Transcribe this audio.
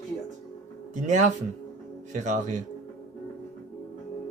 Die nerven, Ferrari.